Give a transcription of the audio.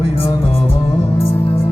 Dayanamam.